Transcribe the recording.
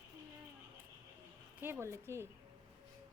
কে বললে কে?